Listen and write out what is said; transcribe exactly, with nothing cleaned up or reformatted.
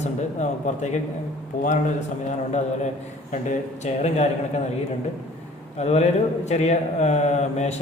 ഉണ്ട്. പുറത്തേക്ക് പോകാനുള്ളൊരു സംവിധാനമുണ്ട്. അതുപോലെ രണ്ട് ചെയറും കാര്യങ്ങളൊക്കെ നൽകിയിട്ടുണ്ട്. അതുപോലെ ഒരു ചെറിയ മേശ.